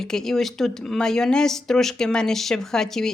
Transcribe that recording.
І ось тут майонез, трошки в мене ще в хаті.